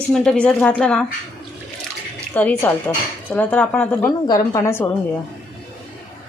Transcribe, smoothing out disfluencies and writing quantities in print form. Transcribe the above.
20 मिनटं भिजत घातलं ना तरी चालतं. चला तर आपण आता पण गरम पाण्यात सोडून घेऊया.